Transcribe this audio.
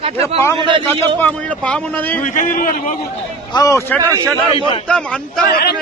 ఈడ పాము ఉన్నది, కట్ట పాము, ఈడ పాము ఉన్నది. షటర్ మొత్తం అంతా.